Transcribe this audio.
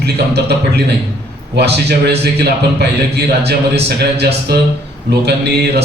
कुठली कमतरता पडली नाही. वाशीच्या वेळेस देखील आपण पाहिलं की राज्यामध्ये सगळ्यात जास्त लोकांनी.